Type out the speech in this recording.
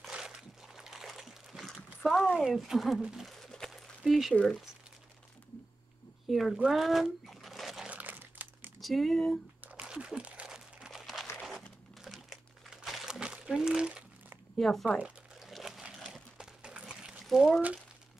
5 t-shirts. Here 1, 2, 3, yeah, 5, 4,